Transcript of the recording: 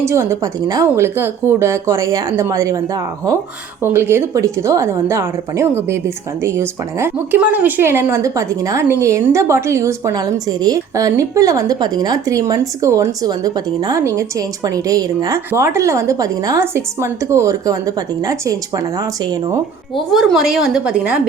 வந்து பார்த்தீங்கன்னா உங்களுக்கு கூட குறைய அந்த மாதிரி வந்து ஆகும். உங்களுக்கு எது பிடிக்குதோ அதை வந்து ஆர்டர் பண்ணி உங்கள் பேபிஸ்க்கு வந்து யூஸ் பண்ணுங்கள். முக்கியமான விஷயம் என்னென்னு வந்து பார்த்தீங்கன்னா, நீங்கள் எந்த பாட்டில் யூஸ் பண்ணாலும் சரி, நிப்பில் வந்து பார்த்தீங்கன்னா 3 மந்த்ஸ்க்கு ஒன்ஸ் வந்து பார்த்தீங்கன்னா நீங்கள் சேஞ்ச் பண்ணிகிட்டே இருங்க. பாட்டிலில் வந்து பார்த்தீங்கன்னா 6 மந்த்துக்கு ஒருக்க வந்து பார்த்தீங்கன்னா சேஞ்ச் பண்ண தான் செய்யணும். ஒவ்வொரு முறையும் வந்து பார்த்தீங்கன்னா.